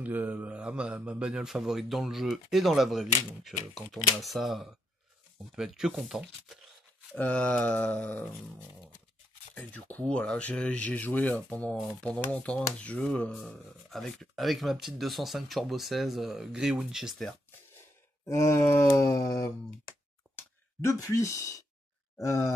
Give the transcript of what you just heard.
Voilà, ma bagnole favorite dans le jeu et dans la vraie vie. Donc quand on a ça, on peut être que content. Et du coup, voilà, j'ai joué pendant longtemps à ce jeu avec ma petite 205 Turbo 16 gris Winchester. Depuis,